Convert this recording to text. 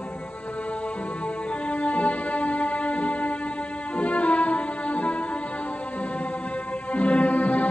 (no speech)